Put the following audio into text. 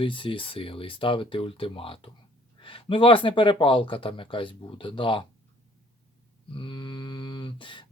Позиції сили і ставити ультиматум. Ну і, власне, перепалка там якась буде, да.